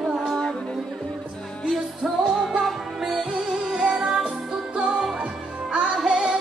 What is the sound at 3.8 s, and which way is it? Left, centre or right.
Music, centre.